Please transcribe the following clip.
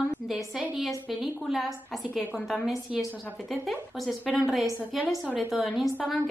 de series, películas, así que contadme si eso os apetece. Os espero en redes sociales, sobre todo en Instagram, que